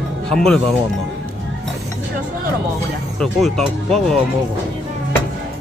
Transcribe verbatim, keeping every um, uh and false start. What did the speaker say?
한 번에 다 녹았나? 싫어, 손으로 먹어 그냥. 그래, 고기 딱 박아 먹어.